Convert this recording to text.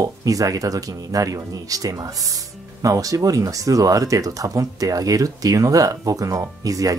水あげた時になるようにしてます。まあ、おしぼりの湿度をある程度保ってあげるっていうのが僕の水やり。